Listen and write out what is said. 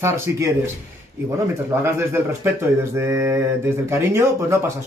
Si quieres. Y bueno, mientras lo hagas desde el respeto y desde el cariño, pues no pasa.